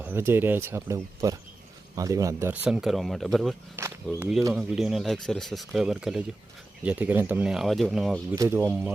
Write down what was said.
હવે જઈ રહ્યા છે આપણે ઉપર મહાદેવના દર્શન કરવા માટે, બરાબર? તો વિડીયોને like, share, subscriber કરી લેજો, જેથી કરીને તમને આવા જેવા નવા વિડીયો જોવા મળે.